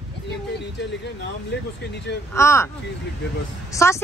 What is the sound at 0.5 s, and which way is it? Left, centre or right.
Speech, left.